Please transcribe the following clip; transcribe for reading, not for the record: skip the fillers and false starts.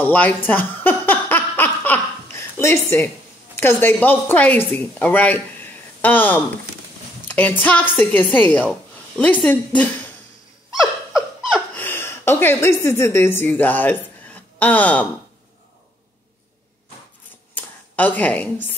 Lifetime. Listen, because they both crazy, all right? And toxic as hell. Listen. Okay, listen to this, you guys. Okay,